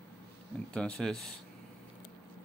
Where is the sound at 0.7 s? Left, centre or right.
Centre.